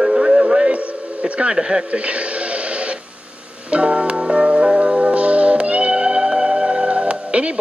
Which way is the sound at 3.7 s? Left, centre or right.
Right.